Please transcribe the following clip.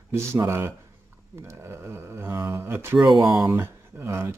This is not a throw-on.